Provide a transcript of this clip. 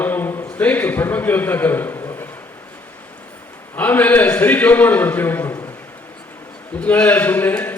ಸ್ನೇಹಿತರು ಪಟ್ಮಕ್ಕಿ ರತ್ನಾಕರ್. ಆಮೇಲೆ ಸರಿ ಜೋರು ಮಾಡಿದ್ರು ತಿಮ್ಮಪ್ಪನವರು, ಕುತ್ಕೊಳ್ಳೆ ಸುಮ್ಮನೆ.